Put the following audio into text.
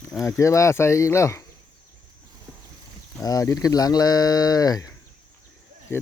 เจ๊บ้าใส่อีกแล้ว ดินขึ้นหลังเลย เจ๊